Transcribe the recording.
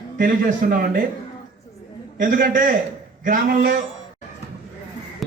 తెలియజేస్తున్నామండి. ఎందుకంటే గ్రామంలో.